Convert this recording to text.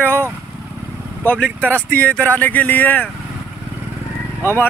हो, पब्लिक तरसती है इधर आने के लिए। हमारे।